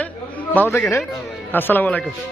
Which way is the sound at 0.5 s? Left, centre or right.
Left.